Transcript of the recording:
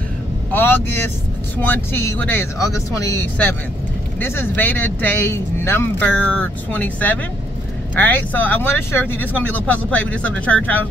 August 20, what day is it? August 27th. This is Veda day number 27. All right, so I want to share with you, this is gonna be a little puzzle play. We just left the church. I was